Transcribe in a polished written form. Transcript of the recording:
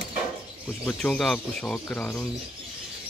कुछ बच्चों का आपको शौक़ करा रहा हूँ जी।